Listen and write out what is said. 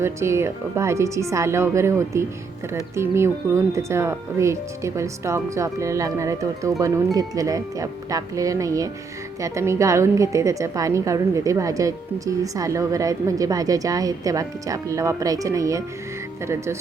वरची भाजीची सालं वगैरे होती, तर ती मी उकळून त्याचा व्हेजिटेबल स्टॉक जो आपल्याला लागणार आहे तो तो बनवून घेतलेला आहे. ते टाकलेलं नाही आहे. ते आता मी गाळून घेते, त्याचं पाणी काढून घेते. भाज्यांची सालं वगैरे आहेत, म्हणजे भाज्या ज्या आहेत त्या बाकीच्या आपल्याला वापरायच्या नाही आहेत. तर जो